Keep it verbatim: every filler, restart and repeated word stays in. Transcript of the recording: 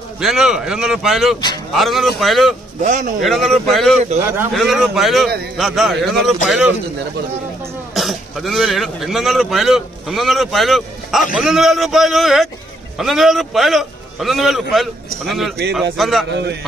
నేను ఐదు వందల రూపాయలు, ఆరు వందల రూపాయలు, ఏడు వందల రూపాయలు, ఏడు వందల రూపాయలు, దా, దా, ఏడు వందల రూపాయలు, పద్దెనిమిది వేలు ఏడు ఎనిమిది వందల రూపాయలు, తొమ్మిది వందల రూపాయలు, ఆ, పంతొమ్మిది వేల రూపాయలు, ఏ, పంతొమ్మిది వేల రూపాయలు, పంతొమ్మిది వేల రూపాయలు, పంతొమ్మిది వేలు, వంద.